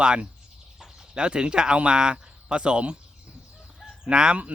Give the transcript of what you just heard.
วัน แล้วถึงจะเอามาผสม น้ำ